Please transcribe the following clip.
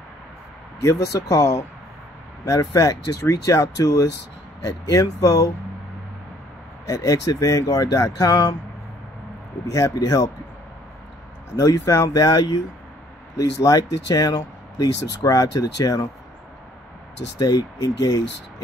Give us a call. Matter of fact, just reach out to us at info@exitvanguard.com. We'll be happy to help you. I know you found value. Please like the channel. Please subscribe to the channel to stay engaged